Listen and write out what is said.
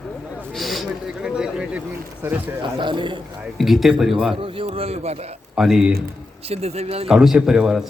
गीते परिवार आणि काळुशे परिवाराचं.